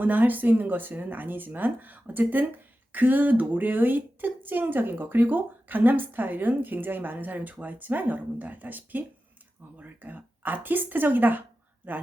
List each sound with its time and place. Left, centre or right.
0.0 s speech: right